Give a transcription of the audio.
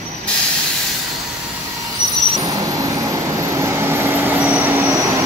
(no speech)